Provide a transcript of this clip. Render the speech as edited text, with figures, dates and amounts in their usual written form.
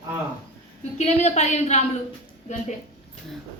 Kilo మీద 15 గ్రాములు అంతే.